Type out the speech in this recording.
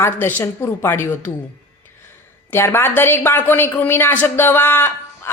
માર્ગદર્શન પૂરું પાડ્યું હતું. ત્યારબાદ દરેક બાળકોને કૃમિનાશક દવા.